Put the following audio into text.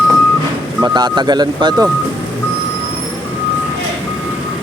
Matatagalan pa ito.